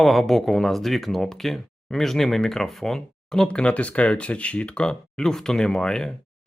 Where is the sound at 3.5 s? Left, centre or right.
Left.